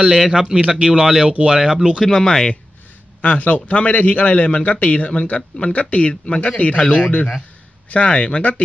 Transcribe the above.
เลสครับ มี skill รอเร็วกลัวอะไรครับ ลุกขึ้นมาใหม่ อ่ะถ้าไม่ได้ trig อะไรเลย มันก็ตีทะลุ มันก็ยังตีแรงอยู่นะ ใช่ มันก็ต